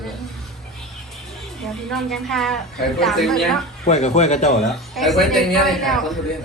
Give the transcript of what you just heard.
เดี๋ยวพี่น้องยังพา ใคร ตามเบิ่งเนาะ คุ้ยกับคุ้ยกับเจ้าแล้ว ใครไว้แต่งเนี้ยเลยหาคนบ่ได้